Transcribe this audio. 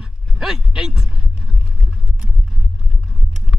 Hey, hey.